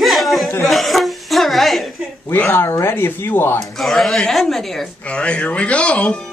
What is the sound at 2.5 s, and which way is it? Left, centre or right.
Speech, left.